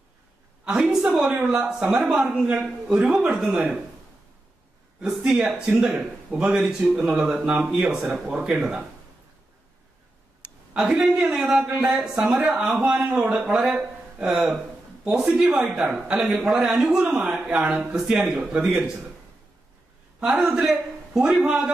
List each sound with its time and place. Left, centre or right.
0.7 s a man's voice: centre
5.0 s a man's voice: centre
10.7 s a man's voice: centre
15.8 s a man's voice: right
16.4 s a man's voice: centre
20.2 s a man's voice: centre